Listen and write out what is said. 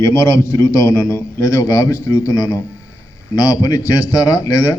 MR office తిరుగుతూ ఉన్నాను, లేదా ఒక ఆఫీస్ తిరుగుతున్నాను, నా పని చేస్తారా లేదా?